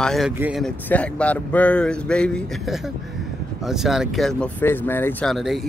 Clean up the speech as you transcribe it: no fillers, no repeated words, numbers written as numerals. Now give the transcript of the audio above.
Out here getting attacked by the birds, baby. I'm trying to catch my fish, man. They